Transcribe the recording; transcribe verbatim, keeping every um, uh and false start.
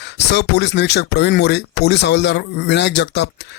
सह पोलीस निरीक्षक प्रवीण मोरे, पोलीस हवालदार विनायक जगताप.